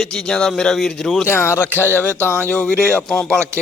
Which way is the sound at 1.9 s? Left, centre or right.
Left.